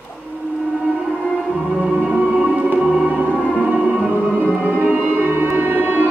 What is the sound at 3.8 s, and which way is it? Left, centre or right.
Music, centre.